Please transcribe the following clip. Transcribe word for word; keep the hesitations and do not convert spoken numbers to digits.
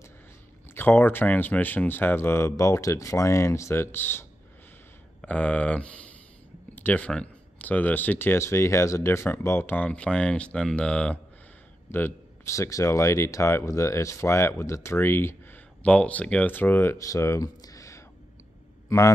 Car transmissions have a bolted flange that's uh, different. So the C T S V has a different bolt-on flange than the the six L eighty type with the, it's flat with the three bolts that go through it. So mine.